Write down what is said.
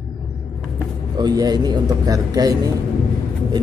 Oh iya, ini untuk harga ini.